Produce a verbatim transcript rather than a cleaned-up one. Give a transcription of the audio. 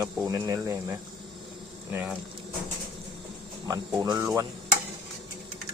ปูเน้นๆเลยเห็นไหม เนี่ยครับ มันปูล้วนๆ